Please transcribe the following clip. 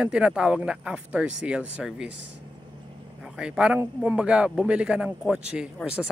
Yung tinatawag na after sale service. Okay, parang kumbaga bumili ka ng kotse or